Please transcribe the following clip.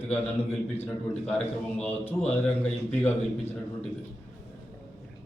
నన్ను గెలిపించినటువంటి కార్యక్రమం కావచ్చు, అదేవిధంగా ఎంపీగా గెలిపించినటువంటి.